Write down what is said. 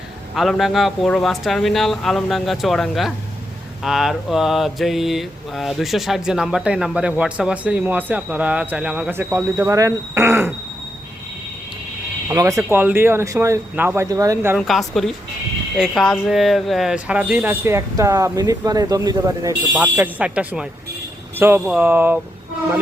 আলমডাঙ্গা পৌর bus terminal, Alamdanga, Chuadanga. আর যেই 260 যে নাম্বারটা, এই নাম্বারে হোয়াটসঅ্যাপ আছে, ইমো আছে, আপনারা চাইলে আমার কাছে কল দিতে পারেন। আমার কাছে কল দিয়ে অনেক সময় নাও পাইতে পারেন, কারণ কাজ করি। এই কাজের সারাদিন আজকে একটা মিনিট মানে দম নিতে পারি না, একটু ভাত খাইছি 4টার সময়। সো মানে।